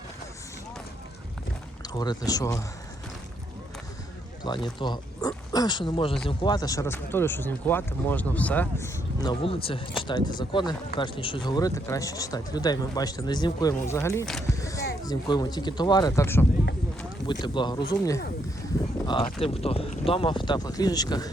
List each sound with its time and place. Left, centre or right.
1.9 s speech: centre
4.4 s speech: centre
9.2 s speech: left
14.4 s a sound: centre
15.0 s speech: centre
19.0 s speech: left